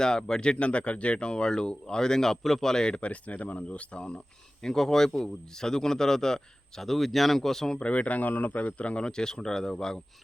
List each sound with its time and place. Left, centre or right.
0.0 s a man's voice: centre
4.6 s a man's voice: centre
7.8 s speech: left